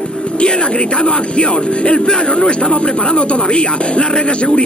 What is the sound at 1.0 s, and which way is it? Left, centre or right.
Speech, left.